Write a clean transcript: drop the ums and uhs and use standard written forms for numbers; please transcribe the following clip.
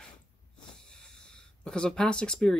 Because of past experience.